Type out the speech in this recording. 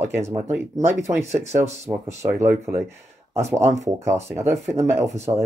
Again, maybe 26 Celsius tomorrow across Surrey locally. That's what I'm forecasting. I don't think the Met Office are.